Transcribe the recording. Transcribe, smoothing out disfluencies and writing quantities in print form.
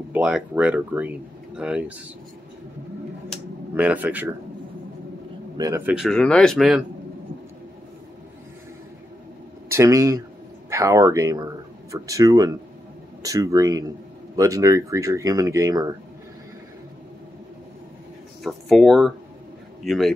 Black, red, or green. Nice. Mana Fixer. Mana Fixers are nice, man. Timmy Powergamer for 2 and 2 green. Legendary creature, human gamer. For 4, you may